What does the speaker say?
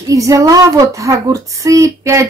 И взяла вот огурцы 5.